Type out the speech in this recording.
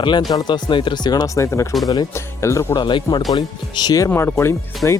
ಬರಲಿ ಅಂತ ಹೇಳ್ತಾ ಸ್ನೇಹಿತರೆ, ಸಿಗೋಣ ಸ್ನೇಹಿತರೆ ನೆಕ್ಸ್ಟ್ ವಿಡಿಯೋದಲ್ಲಿ. ಎಲ್ಲರೂ ಕೂಡ ಲೈಕ್ ಮಾಡ್ಕೊಳ್ಳಿ, ಶೇರ್ ಮಾಡ್ಕೊಳ್ಳಿ ಸ್ನೇಹಿತರೆ.